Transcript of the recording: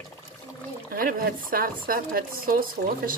غير بهاد الصلصه بهاد الصوص هو فاش.